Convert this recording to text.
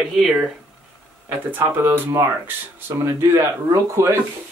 Here at the top of those marks. So I'm going to do that real quick.